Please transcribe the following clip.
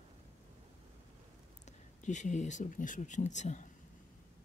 Dzisiaj jest również rocznica.